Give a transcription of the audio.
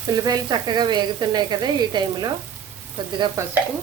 ఉల్లిపాయలు చక్కగా వేగుతున్నాయి కదా, ఈ టైంలో కొద్దిగా పసుపు.